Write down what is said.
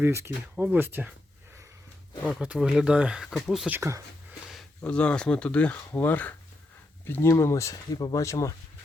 Львівській області. Так от виглядає капусточка. От зараз ми туди вверх піднімемось і побачимо.